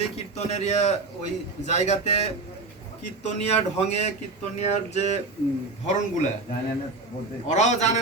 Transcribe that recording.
কীর্তনের ওই জায়গাতে কীর্তনিয়া ঢঙে কীর্তনিয়ার যে ধরনগুলা ওরাও জানে।